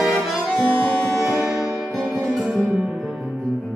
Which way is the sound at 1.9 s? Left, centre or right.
Centre.